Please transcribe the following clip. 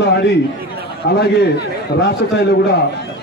ఆడి అలాగే రాష్ట్ర స్థాయిలో కూడా.